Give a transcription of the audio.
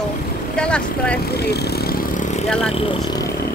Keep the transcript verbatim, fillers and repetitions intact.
Aquelas praias bonitas de Alagoas.